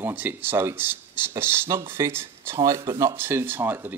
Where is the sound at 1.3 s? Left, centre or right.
Right.